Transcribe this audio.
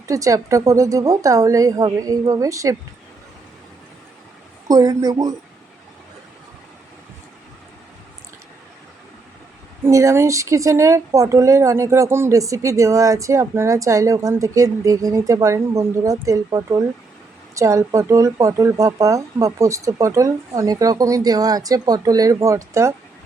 একটু চ্যাপটা করে দেবো, তাহলেই হবে। এইভাবে শেপ করে নেব। নিরামিষ কিচেনে পটলের অনেক রকম রেসিপি দেওয়া আছে, আপনারা চাইলে ওখান থেকে দেখে নিতে পারেন বন্ধুরা। তেল পটল, চাল পটল, পটল ভাপা বা পোস্ত পটল অনেক রকমই দেওয়া আছে, পটলের ভর্তা।